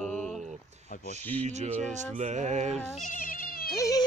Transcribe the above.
She just left.